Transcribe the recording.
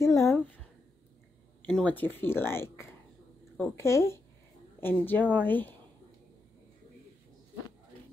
You love and what you feel like. Okay? Enjoy.